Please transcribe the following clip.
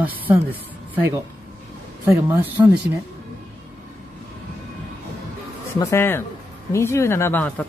マッサンです。最後。最後、マッサンで締め。すいません。27番当たっ